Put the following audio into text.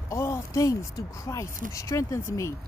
All things through Christ who strengthens me.